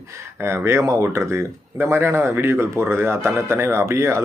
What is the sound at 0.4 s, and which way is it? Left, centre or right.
Speech, right.